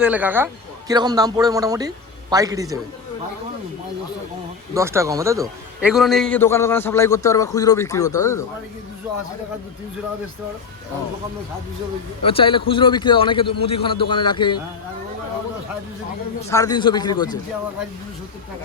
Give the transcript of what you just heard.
গেলে কাকা কিরকম দাম পড়বে মোটামুটি পাইকারি হিসেবে? 10 টাকা কম, তাই তো? এগুলো নিয়ে গিয়ে দোকানে দোকানে সাপ্লাই করতে পারবে, খুচরো বিক্রি করতে পারবে, তাই তো? 280 টাকা, 300 টাকা বেচতে পারো। দোকান 350 বেচবে। এবার চাইলে খুচরো বিক্রি, অনেকে মুদিখানার দোকানে রাখে। 350 বিক্রি করছে। আমার কাছে 270 টাকা।